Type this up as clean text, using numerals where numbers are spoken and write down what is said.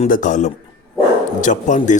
காலம் ஜப்பான்.